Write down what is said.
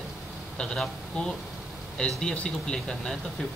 तो अगर आपको HDFC को प्ले करना है तो